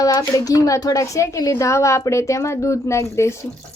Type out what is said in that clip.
હવે આપણે ઘીમાં થોડાક શેકી લીધા. હવે આપણે તેમાં દૂધ નાખી દઈશું.